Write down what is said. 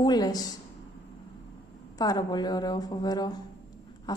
Κούλες. Πάρα πολύ ωραίο, φοβερό.